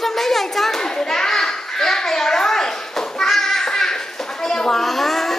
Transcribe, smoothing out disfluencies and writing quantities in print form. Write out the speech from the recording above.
ทำได้ใหญ่จัง ว้าว